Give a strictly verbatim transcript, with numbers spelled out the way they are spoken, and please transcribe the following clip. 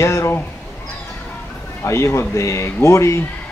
Pedro, a hijos de Guri.